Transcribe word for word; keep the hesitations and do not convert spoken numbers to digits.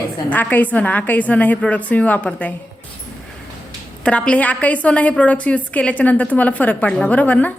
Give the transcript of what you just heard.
आकाई सोना, आकाई सोना हे प्रोडक्ट्स तुम्ही वापरताय. तर आपले हे आकाई सोना हे प्रोडक्ट्स यूज केल्याच्या नंतर तुम्हाला फरक पडला, बरोबर ना?